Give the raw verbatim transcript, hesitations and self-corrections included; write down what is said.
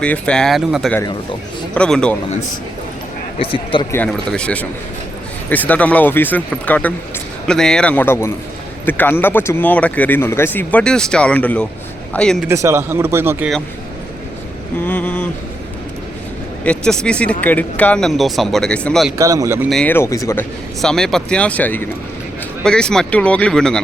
ഈ ഫാനും അങ്ങനത്തെ കാര്യങ്ങൾ കേട്ടോ. ഇവിടെ വീണ്ടും ഓർണമെൻറ്റ്സ്. ഗൈസ്, ഇത്രയൊക്കെയാണ് ഇവിടുത്തെ വിശേഷം. ഗൈസ്, ഇതാട്ടോ നമ്മളെ ഓഫീസ് ഫ്ലിപ്കാർട്ട്. നമ്മൾ നേരെ അങ്ങോട്ടാണ് പോകുന്നത്. ഇത് കണ്ടപ്പോൾ ചുമ്മാ അവിടെ കയറിയെന്നുള്ളൂ. ഗൈസ്, ഇവിടെ ഒരു സ്റ്റാളുണ്ടല്ലോ. ആ എന്തിന്റെ സ്റ്റാളാണ്? അങ്ങോട്ട് പോയി നോക്കിയേക്കാം. H S B സിന്റെ ക്രെഡിറ്റ് കാർഡിന് എന്തോ സംഭവം ഗൈസ്. നമ്മൾ തൽക്കാലം മുല്ല, നമ്മൾ നേരെ ഓഫീസിൽ കോട്ടെ. സമയം ഇപ്പം അത്യാവശ്യമായിരിക്കുന്നു. അപ്പോൾ ഗൈസ്, മറ്റു വ്ളോഗിൽ വീണ്ടും കാണാം.